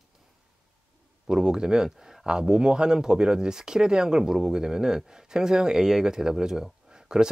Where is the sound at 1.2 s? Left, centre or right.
Centre.